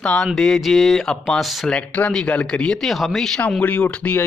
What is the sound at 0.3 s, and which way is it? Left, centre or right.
Speech, centre.